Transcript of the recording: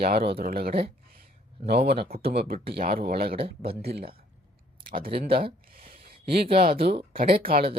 ಯಾರು ಅದರೊಳಗಡೆ, ನೋವನ ಕುಟುಂಬ ಬಿಟ್ಟು ಯಾರು ಒಳಗಡೆ ಬಂದಿಲ್ಲ. ಅದರಿಂದ ಈಗ ಅದು ಕಡೆ ಕಾಲದ.